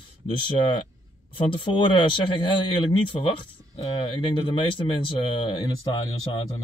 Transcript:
Dus van tevoren zeg ik heel eerlijk niet verwacht. Ik denk dat de meeste mensen in het stadion zaten.